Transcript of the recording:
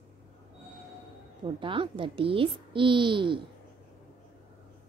போட்டால் that is E.